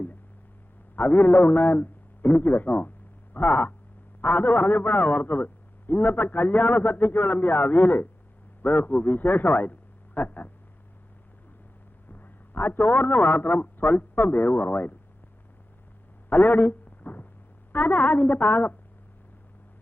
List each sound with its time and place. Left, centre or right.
0.9 s a man's voice: left
12.1 s a man's voice: left
16.3 s a sound: left
17.7 s a man's voice: left